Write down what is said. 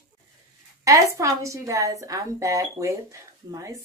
As promised, you guys, I'm back with my